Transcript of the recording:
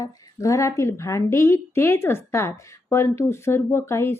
घरातील भांडेही तेच असतात, परंतु सर्व काही.